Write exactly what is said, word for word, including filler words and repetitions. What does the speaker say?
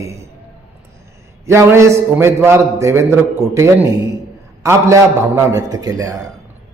यावेळेस उमेदवार देवेंद्र कोठे यांनी आपल्या भावना व्यक्त केल्या.